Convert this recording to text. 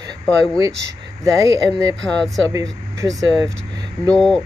by which they and their parts are preserved, nor